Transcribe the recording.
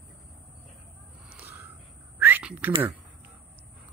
Come here.